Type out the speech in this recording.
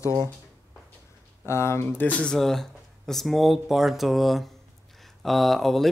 Store. This is a small part of a